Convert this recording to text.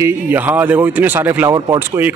यहाँ देखो इतने सारे फ्लावर पॉट्स को एक